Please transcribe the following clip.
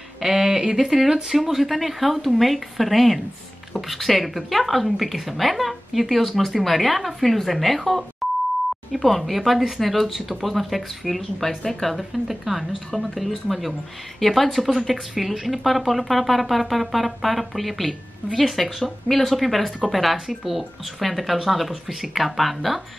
Η δεύτερη ερώτηση όμως ήταν how to make friends. Όποιος ξέρει, παιδιά, ας μου πει και σε μένα, γιατί ως γνωστή Μαριάννα φίλους δεν έχω. Λοιπόν, η απάντηση στην ερώτηση το πώς να φτιάξεις φίλους, μου πάει στέκα, δεν φαίνεται καν, είναι στο χρώμα τελείως του μαλλιού μου. Η απάντηση το πώς να φτιάξεις φίλους είναι πάρα πολύ, πάρα, πάρα, πάρα, πάρα, πάρα, πάρα πολύ απλή. Βγες έξω, μίλα σε όποιον περαστικό περάσει, που σου φαίνεται καλός άνθρωπος φυσικά πάντα.